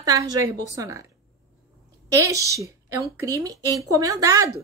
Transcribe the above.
Matar Jair Bolsonaro. Este é um crime encomendado.